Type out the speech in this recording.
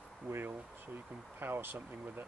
wheel, so you can power something with it.